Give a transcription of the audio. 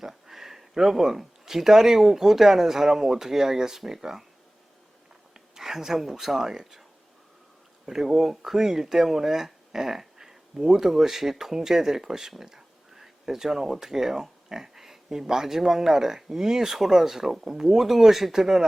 여러분, 기다리고 고대하는 사람은 어떻게 하겠습니까? 항상 묵상하겠죠. 그리고 그 일 때문에 모든 것이 통제될 것입니다. 그래서 저는 어떻게 해요? 이 마지막 날에 이 소란스럽고 모든 것이 드러나.